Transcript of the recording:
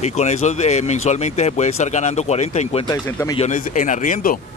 Y con eso mensualmente se puede estar ganando 40, 50, 60 millones en arriendo.